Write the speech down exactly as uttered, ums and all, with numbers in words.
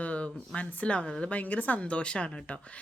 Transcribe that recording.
മനസ്സിലാവുന്നത്. അത് ഭയങ്കര സന്തോഷമാണ് കേട്ടോ.